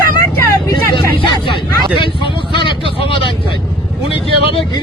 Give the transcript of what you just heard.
আমার বিচার চাই। বিচার চাই, এই সমস্যার একটা সমাধান চাই। উনি যেভাবে।